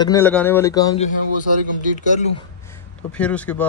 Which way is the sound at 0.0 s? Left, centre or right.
Centre.